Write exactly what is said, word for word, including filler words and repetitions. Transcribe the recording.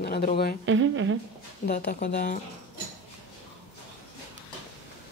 Na drugoj. Mhm, mhm. Da, tako da.